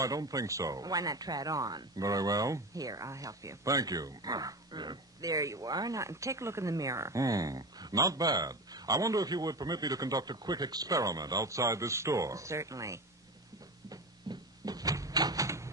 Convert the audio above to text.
I don't think so. Why not try it on? Very well. Here, I'll help you. Thank you. There you are. Now, take a look in the mirror. Not bad. I wonder if you would permit me to conduct a quick experiment outside this store. Certainly.